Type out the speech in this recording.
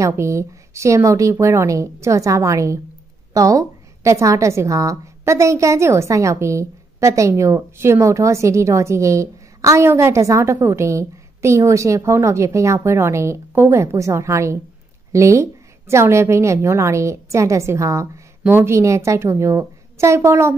ရောက်ပြီး ရှင်မုတ်တီပွဲတော်နဲ့ကြော်ကြားပါတယ်။ 3တခြားတက်စုဟာ ပသိမ်ကမ်းခြေကိုဆိုက်ရောက်ပြီး ပသိမ်မြို့ရွှေမုတ်ထောဇေတီတော်ကြီးရဲ့အာယုံကတစောင်းတစ်ခုတွင် တီဟိုရှင်ဖုံးတော်ပြဖျားပွဲတော်နဲ့ကိုးကွယ်ပူဇော်ထားတယ်။ 4ကြောင်လဲဘိန်းနဲ့မျောလာတဲ့ကြံတက်စုဟာ မွန်ပြည်နယ်ကြိုက်ထုမြို့ကြိုက်ပေါ်လော